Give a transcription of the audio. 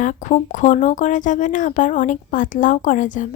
খুব ঘনও করা যাবে না, আবার অনেক পাতলাও করা যাবে।